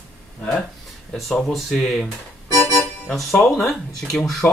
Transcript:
Né? É só você... É o sol, né? Esse aqui é um